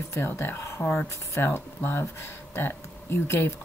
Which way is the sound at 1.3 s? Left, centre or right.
Left.